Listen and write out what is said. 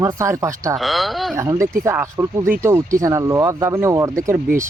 আমার 4-5টা। এখন দেখতেছি আসল পুঁজি তো উঠতেছে না, লস যাবে না অর্ধেকের বেশি।